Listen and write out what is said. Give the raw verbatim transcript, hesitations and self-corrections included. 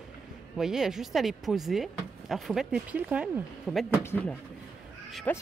Vous voyez, il y a juste à les poser. Alors, faut mettre des piles quand même. Faut mettre des piles. Je sais pas si